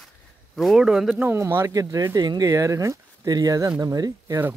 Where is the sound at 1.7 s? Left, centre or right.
Right.